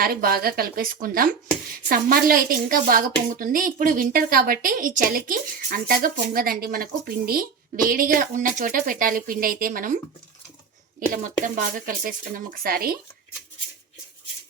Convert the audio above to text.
బాగా కలిపేసుకుందాం. సమ్మర్లో అయితే ఇంకా బాగా పొంగుతుంది. ఇప్పుడు వింటర్ కాబట్టి ఈ చలికి అంతగా పొంగదండి మనకు పిండి. వేడిగా ఉన్న చోట పెట్టాలి పిండి అయితే మనం. ఇలా మొత్తం బాగా కలిపేసుకుందాం ఒకసారి.